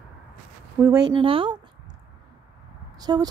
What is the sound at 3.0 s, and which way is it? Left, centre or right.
Speech, centre.